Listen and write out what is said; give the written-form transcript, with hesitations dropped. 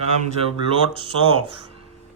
નામ છે lots of.